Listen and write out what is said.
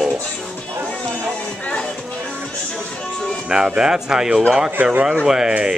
Now that's how you walk the runway.